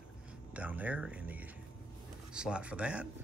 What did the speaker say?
Down there in the slot for that.